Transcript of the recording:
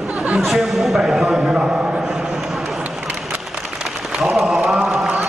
1500条鱼了，好不好啊？